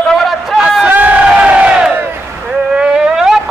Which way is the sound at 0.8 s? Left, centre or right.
Right.